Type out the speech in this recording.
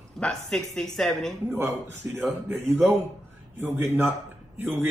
About 60, 70. Well, see there you go. You're gonna get knocked. You're gonna get.